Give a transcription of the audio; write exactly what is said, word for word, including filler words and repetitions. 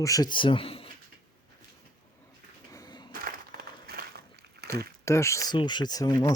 Сушиться. Тут теж сушиться у нас.